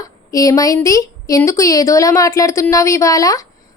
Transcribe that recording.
ఏమైంది? ఎందుకు ఏదోలా మాట్లాడుతున్నావు ఇవాళ?